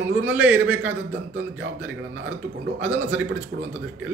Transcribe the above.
ಮಂಗಳೂರಿನಲ್ಲೇ ಇರಬೇಕಾದದ್ದಂಥ ಜವಾಬ್ದಾರಿಗಳನ್ನು ಅರಿತುಕೊಂಡು ಅದನ್ನು ಸರಿಪಡಿಸಿಕೊಡುವಂಥ ದೃಷ್ಟಿಯಲ್ಲಿ.